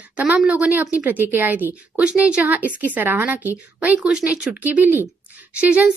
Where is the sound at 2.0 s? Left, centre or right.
Right.